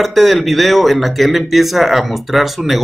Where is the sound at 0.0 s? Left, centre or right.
Centre.